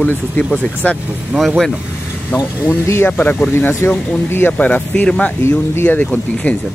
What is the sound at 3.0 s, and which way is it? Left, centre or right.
Speech, left.